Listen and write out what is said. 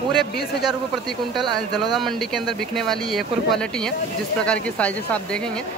पूरे 20,000 रुपये प्रति क्विंटल आज दलौदा मंडी के अंदर बिकने वाली एक और क्वालिटी है। जिस प्रकार की साइजेस आप देखेंगे।